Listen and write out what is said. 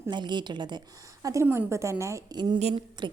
നൽകിയിട്ടുള്ളത്. അതിനു മുൻപ് തന്നെ ഇന്ത്യൻ